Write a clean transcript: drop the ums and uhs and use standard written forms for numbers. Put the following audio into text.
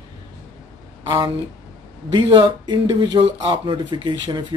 And these are individual app notification. If you